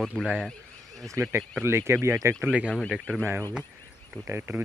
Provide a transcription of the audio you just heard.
और बुलाया है। इसके लिए ट्रैक्टर लेके अभी आया, ट्रैक्टर लेके आया हूँ, ट्रैक्टर में आया हूँ अभी। तो ट्रैक्टर भी।